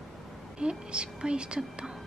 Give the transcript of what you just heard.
え、失敗しちゃった。